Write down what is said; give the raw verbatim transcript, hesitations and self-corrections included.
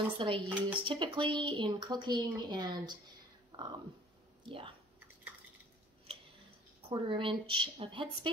That I use typically in cooking, and um, yeah, quarter of an inch of headspace.